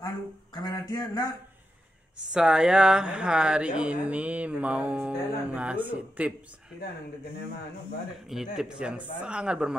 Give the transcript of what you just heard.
Anu, kamera dia, nah. Saya hari ini mau ngasih tips. Ini tips yang sangat bermanfaat.